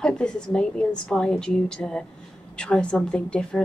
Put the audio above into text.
Hope this has maybe inspired you to try something different.